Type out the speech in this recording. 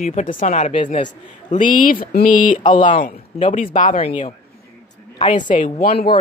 You put the sun out of business. Leave me alone. Nobody's bothering you. I didn't say one word.